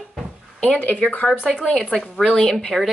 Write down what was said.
And if you're carb cycling, it's like really imperative.